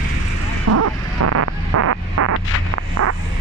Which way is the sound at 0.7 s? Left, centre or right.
Right.